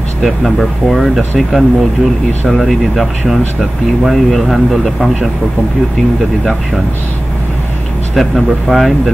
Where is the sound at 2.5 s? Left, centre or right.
Centre.